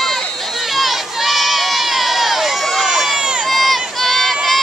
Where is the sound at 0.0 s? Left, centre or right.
Centre.